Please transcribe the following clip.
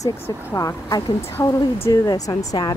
6 o'clock. I can totally do this on Saturday.